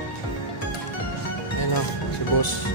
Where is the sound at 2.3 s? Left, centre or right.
Left.